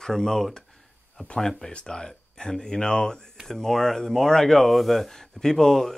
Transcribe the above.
promote a plant-based diet. And you know, the more I go, the people